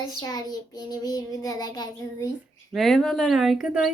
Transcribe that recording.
Arkadaşlar, yepyeni bir videoda karşınızdayız. Merhabalar arkadaşlar.